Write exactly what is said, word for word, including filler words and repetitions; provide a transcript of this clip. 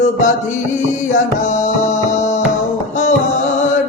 বাঁধিয়া নাও হাওয়ার।